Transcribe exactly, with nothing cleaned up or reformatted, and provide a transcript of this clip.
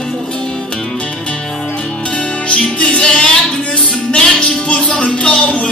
She thinks that happiness is a mat she puts on her doorway.